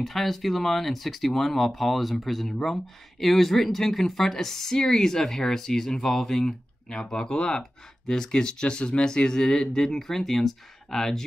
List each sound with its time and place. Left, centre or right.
0.0 s speech: centre